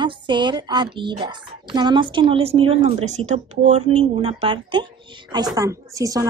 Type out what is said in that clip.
A ser Adidas. Nada más que no les miro el nombrecito por ninguna parte. Ahí están, sí son.